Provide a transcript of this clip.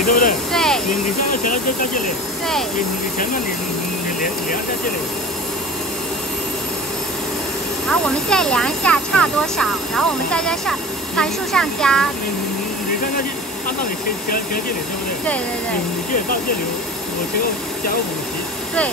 对不对？对。你现在加在这里。对。你前面你量在这里。好，我们现在量一下差多少，然后我们再在上参数上加。你现在去按到你切这里，对不对？对对对。你这里到这里，我就加个50。对。